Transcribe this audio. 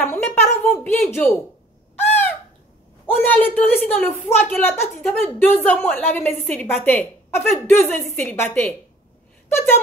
Mes parents vont bien, Joe. Ah! On est à l'étranger ici dans le froid qui est là. Ça fait 2 ans, moi, là, mes célibataire. Ça fait 2 ans ici célibataire. Toi, tu as